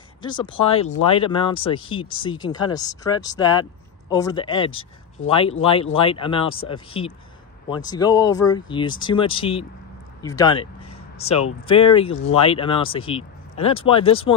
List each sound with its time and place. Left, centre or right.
0.2 s speech: centre
4.6 s speech: left
5.3 s speech: centre